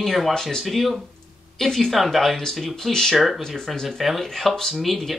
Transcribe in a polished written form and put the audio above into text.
Here and watching this video. If you found value in this video, please share it with your friends and family. It helps me to get